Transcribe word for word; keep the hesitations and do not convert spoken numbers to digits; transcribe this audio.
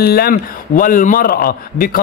والمرأة.